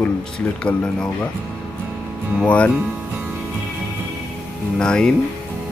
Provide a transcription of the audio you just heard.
Select कर लेना होगा 1 9।